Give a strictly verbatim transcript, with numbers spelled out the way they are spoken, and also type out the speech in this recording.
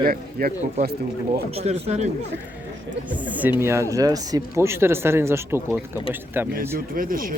Як, як попасти в блог? чотириста гривень. Сім'я Джерсі по чотириста гривень за штуку, от така, бачите, темна. Йдуть, видиш,